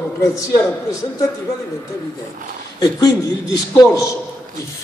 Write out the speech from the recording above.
Democrazia rappresentativa diventa evidente. E quindi il discorso